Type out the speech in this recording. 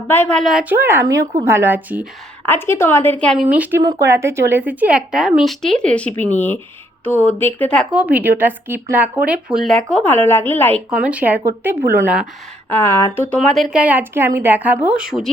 সবাই ভালো আছো আর আমিও খুব ভালো আছি। আজকে তোমাদেরকে আমি মিষ্টি মুখ করাতে চলে এসেছি একটা মিষ্টির রেসিপি নিয়ে। তো দেখতে থাকো, ভিডিওটা স্কিপ না করে ফুল দেখো, ভালো লাগলে like comment share করতে ভুলো না। তো তোমাদেরকে আজকে আমি দেখাবো সুজি।